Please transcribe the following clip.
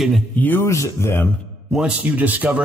Can use them once you discover.